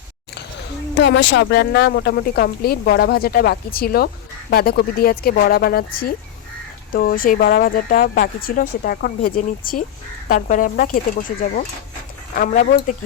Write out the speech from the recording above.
তো আমার সব রান্না মোটামুটি কমপ্লিট। বড়া ভাজাটা বাকি ছিল, বাঁধাকপি দিয়ে আজকে বড়া বানাচ্ছি, তো সেই বড়া ভাজাটা বাকি ছিল, সেটা এখন ভেজে নিচ্ছি। তারপরে আমরা খেতে বসে যাব। আমরা বলতে কি,